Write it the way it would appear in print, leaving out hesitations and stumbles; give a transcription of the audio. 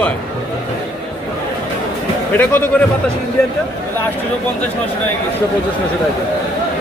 এটা কত করে বাতাস ইন্ডিয়ানটা? 850, 900 টাকা। 850, 900 টাকা।